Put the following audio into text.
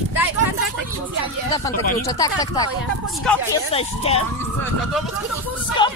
Daj pan da te klucze. Da pan te klucze, tak. Skąd jesteście? Skąd?